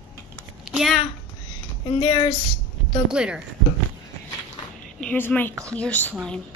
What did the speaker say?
Yeah, and there's the glitter. And here's my clear slime.